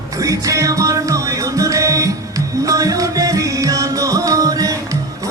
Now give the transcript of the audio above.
তুই যে আমার নয়ন রে, নয়নেরই আলো রে।